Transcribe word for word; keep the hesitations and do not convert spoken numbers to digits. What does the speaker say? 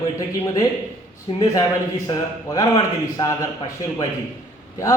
बैठकीमध्ये शिंदे साहेबांनी जी स पगारवाढ दिली सहा हजार पाचशे रुपयाची, त्या.